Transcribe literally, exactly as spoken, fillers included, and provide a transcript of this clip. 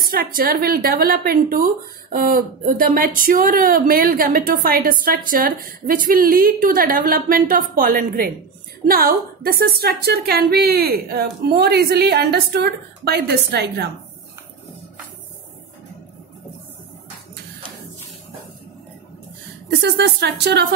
Structure will develop into uh, the mature uh, male gametophyte structure, which will lead to the development of pollen grain. Now, this structure can be uh, more easily understood by this diagram. This is the structure of a